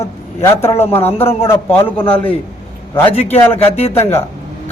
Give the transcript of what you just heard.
యాత్రలో మనందరం కూడా పాల్గొనాలి, రాజకీయాలకు అతీతంగా.